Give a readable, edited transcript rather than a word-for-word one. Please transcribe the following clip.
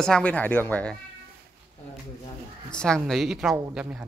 Sang bên Hải Đường về. Sang lấy ít rau đem đi Hà.